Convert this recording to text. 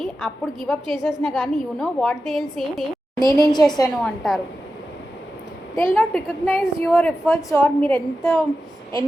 అప్పుడు గివప్ చేసేసినా కానీ, you know what they say? నేనేం చేశాను అంటారు. They'll not recognize your efforts or మీరు ఎంత.